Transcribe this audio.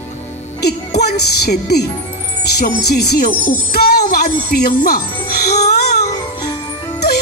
一关千里，上至少有9万兵马。哈，对。